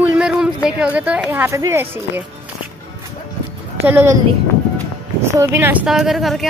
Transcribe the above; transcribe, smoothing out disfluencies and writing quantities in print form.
School में rooms देखे होगे तो यहाँ पे भी वैसे ही है। चलो जल्दी। सो भी नाश्ता वगैरह करके।